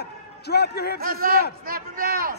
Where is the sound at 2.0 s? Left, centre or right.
Right.